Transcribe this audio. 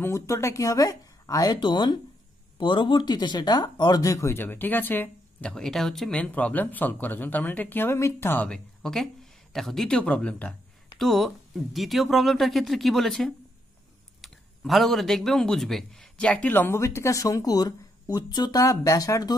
এবং উত্তরটা কি হবে? আয়তন পরবর্তীতে সেটা অর্ধেক হয়ে যাবে, ঠিক আছে। দেখো এটা হচ্ছে main problem solve করার জন্য, তার মানে এটা কি হবে? মিথ্যা হবে। ওকে, দেখো দ্বিতীয় প্রবলেমটা। তো দ্বিতীয় প্রবলেমটার ক্ষেত্রে কি বলেছে ভালো করে দেখবে এবং বুঝবে যে একটি লম্ববৃত্তাকার শঙ্কুর উচ্চতা, ব্যাসার্ধ।